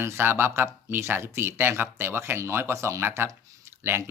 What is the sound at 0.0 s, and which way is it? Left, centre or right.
Speech, right.